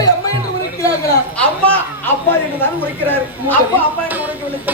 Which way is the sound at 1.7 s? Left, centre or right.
Centre.